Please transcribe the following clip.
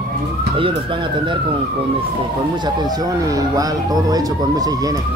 Ellos los van a atender con mucha atención y igual todo hecho con mucha higiene.